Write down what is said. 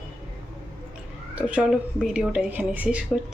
তো চলো ভিডিওটা এখানে শেষ করছি।